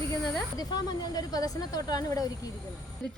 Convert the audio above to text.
ഇരിക്കുന്നത്. ദിഫ മഞ്ഞളുടെ ഒരു പ്രദർശനത്തോട്ടമാണ് ഇവിടെ ഒരുക്കിയിരിക്കുന്നത്. വിത്ത്.